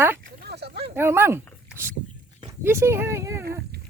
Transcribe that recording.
Ha? Yo, Mang. Easy, ha, yeah.